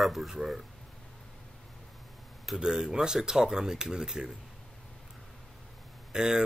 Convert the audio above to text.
Rappers, right? Today, when I say talking, I mean communicating. And